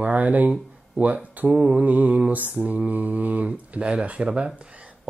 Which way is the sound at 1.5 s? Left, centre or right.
Centre.